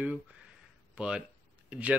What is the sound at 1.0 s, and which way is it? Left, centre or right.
Speech, centre.